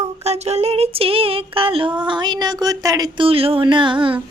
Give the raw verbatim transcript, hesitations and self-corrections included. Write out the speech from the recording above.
কাজলের চেয়ে কালো হয় না গো তার তুলনা।